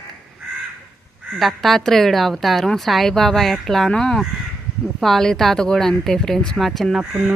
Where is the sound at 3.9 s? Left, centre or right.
Centre.